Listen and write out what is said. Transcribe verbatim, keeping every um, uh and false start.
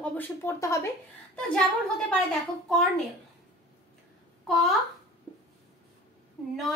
অবশ্যই পড়তে হবে। তো যেমন হতে পারে দেখো কর্নেল, ক নয়।